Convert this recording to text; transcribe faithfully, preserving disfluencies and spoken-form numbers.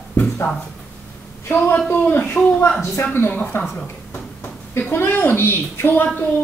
負担する。共和党の票は自作農が負担するわけで、このように共和党。